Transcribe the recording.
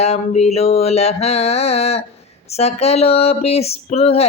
విలోలః సకలోపి స్పృహ.